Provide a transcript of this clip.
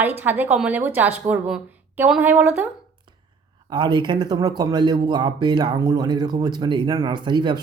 বাড়ির ছাদে কমলালেবু চাষ করব। কেমন হয় বলো তো? আর এখানে তোমরা কমলা লেবু, আপেল, আঙুর অনেক রকম হচ্ছে, মানে এনার নার্সারি ব্যবসা।